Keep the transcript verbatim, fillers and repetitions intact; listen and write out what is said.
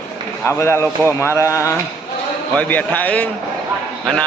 આ બધા લોકો અમારા હોય બેઠા છે અને.